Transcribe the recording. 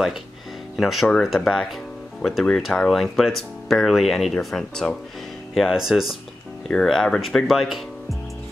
Like, you know, shorter at the back with the rear tire length, but it's barely any different. So yeah, this is your average big bike.